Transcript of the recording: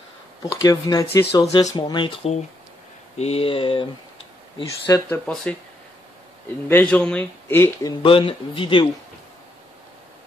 Pour que vous notiez sur 10 mon intro. Et je vous souhaite de passer une belle journée et une bonne vidéo.